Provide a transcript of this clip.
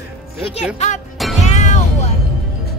Pick it up now.